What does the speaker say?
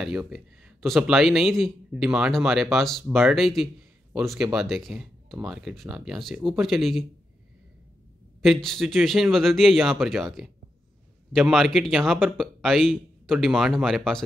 पे तो सप्लाई नहीं थी, डिमांड हमारे पास बढ़ रही थी और उसके बाद देखें तो मार्केट जनाब यहाँ से ऊपर चली गई। फिर सिचुएशन बदलती है यहाँ पर जाके, जब मार्केट यहाँ पर आई तो डिमांड हमारे पास।